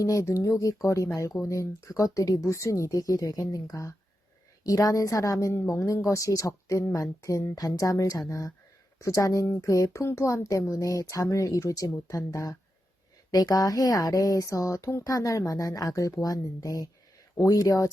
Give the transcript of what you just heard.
눈요깃거리 말고는 그것들이 무슨 이득이 되겠는가. 일하는 사람은 먹는 것이 적든 많든 단잠을 자나 부자는 그의 풍부함 때문에 잠을 이루지 못한다. 내가 해 아래에서 통탄할 만한 악을 보았는데 오히려.